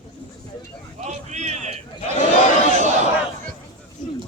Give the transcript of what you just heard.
Слава Україні!